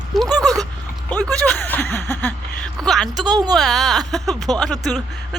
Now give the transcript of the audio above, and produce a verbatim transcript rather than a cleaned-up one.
어이구, 어이구, 어이구, 좋아. 그거 안 뜨거운 거야. 뭐하러 들어.